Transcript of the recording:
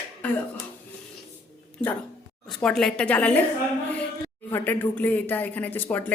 দেখো, দাঁড়াও, স্পটলাইটটা জ্বালালে, ঘরটা ঢুকলে এটা এখানে যে স্পটলাইট।